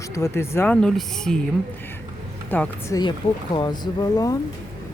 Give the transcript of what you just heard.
Коштувати за 0,7. Так, це я показувала.